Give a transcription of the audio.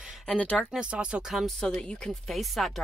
And the darkness also comes so that you can face that